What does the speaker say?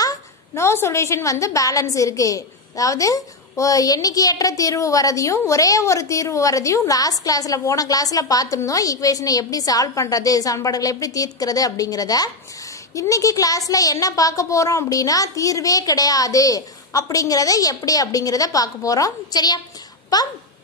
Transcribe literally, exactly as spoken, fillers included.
No solution வந்து balance இருக்குது. அதாவது எண்ணிக்கையற்ற தீர்வு வரதையும் ஒரே ஒரு தீர்வு வரதையும் லாஸ்ட் கிளாஸில் போன கிளாஸில் பார்த்துருந்தோம். ஈக்குவேஷனை எப்படி சால்வ் பண்ணுறது, சமன்பாடுகளை எப்படி தீர்க்கிறது அப்படிங்கிறத. இன்னைக்கு கிளாஸில் என்ன பார்க்க போகிறோம் அப்படின்னா தீர்வே கிடையாது அப்படிங்கிறத எப்படி அப்படிங்கிறத பார்க்க போகிறோம். சரியா? இப்போ.